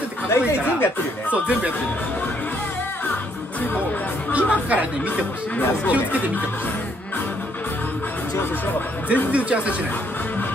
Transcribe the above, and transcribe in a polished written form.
大体全部やってるよね。そう、全部やってる。今からね、見てほしい。気をつけて見てほしい。打ち合わせしなかった。全然打ち合わせしない。